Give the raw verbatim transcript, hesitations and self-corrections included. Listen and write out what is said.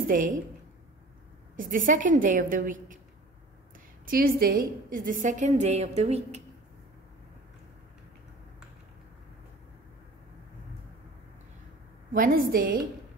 Tuesday is the second day of the week. Tuesday is the second day of the week. Wednesday.